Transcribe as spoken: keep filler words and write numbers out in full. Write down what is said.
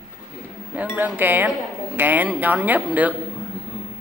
Đừng đừng kẹn, kẹn cho nhấp được.